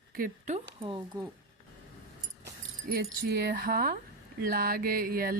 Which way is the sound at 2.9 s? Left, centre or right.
Right.